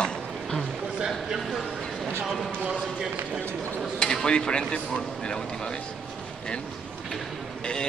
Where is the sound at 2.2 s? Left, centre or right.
Centre.